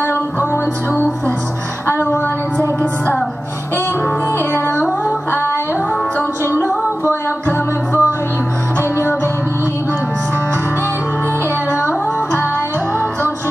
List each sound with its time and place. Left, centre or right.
1.9 s a sound: left
4.5 s music: left
5.0 s singing: left
7.4 s music: left